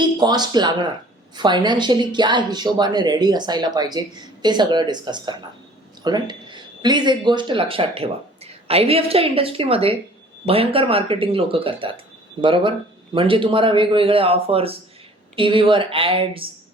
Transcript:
Cost लागणार, financially क्या हिशोबाने रेडी असायला पाहिजे, ते सगळं डिस्कस करणार. All right, please एक गोष्ट लक्षात ठेवा, IVFच्या इंडस्ट्रीमध्ये भयंकर मार्केटिंग लोक करतात, बरोबर? म्हणजे तुम्हाला वेगवेगळ्या ऑफर्स, टीव्हीवर ॲड्स.